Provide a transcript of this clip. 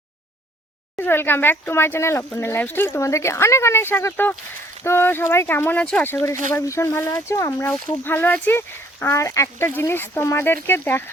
Welcome back to my channel Aparna lifestyle, তোমাদেরকে অনেক অনেক স্বাগত। তো সবাই কেমন আছো? আশা করি সবাই ভীষণ ভালো আছো, আমরাও খুব ভালো আছি। আর একটা জিনিস তোমাদেরকে।